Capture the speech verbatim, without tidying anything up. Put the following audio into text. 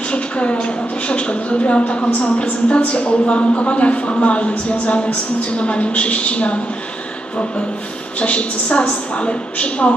Troszeczkę, troszeczkę zrobiłam taką całą prezentację o uwarunkowaniach formalnych związanych z funkcjonowaniem chrześcijan w, w czasie cesarstwa, ale przypomnę.